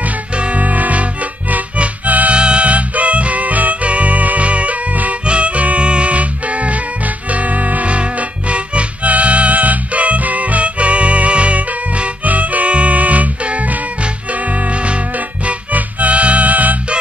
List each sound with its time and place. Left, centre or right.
0.4 s music: right
2.3 s music: right